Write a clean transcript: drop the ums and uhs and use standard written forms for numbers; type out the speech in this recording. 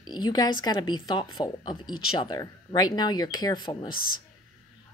You guys got to be thoughtful of each other. Right now, your carefulness.